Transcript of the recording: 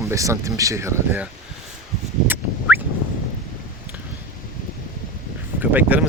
15 santim bir şey herhalde ya. Köpeklerimiz.